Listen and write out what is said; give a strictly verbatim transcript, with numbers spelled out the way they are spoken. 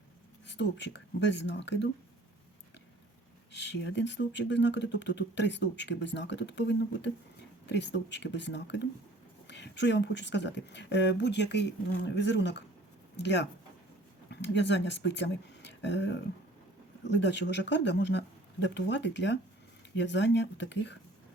Стовпчик без накиду. Ще один стовпчик без накиду, тобто тут три стовпчики без накиду тут повинно бути. Три стовпчики без накиду. Що я вам хочу сказати? Е, Будь-який візерунок для в'язання спицями е, ледачого жакарда можна адаптувати для в'язання таких.